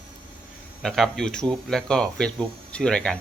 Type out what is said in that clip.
นะครับ YouTube และก็ Facebook ชื่อรายการ